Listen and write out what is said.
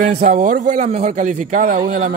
En sabor fue la mejor calificada, una de las